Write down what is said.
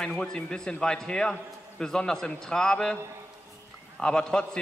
Holt sie ein bisschen weit her, besonders im Trabe, aber trotzdem.